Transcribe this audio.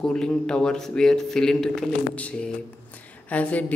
Cooling towers were cylindrical in shape. As a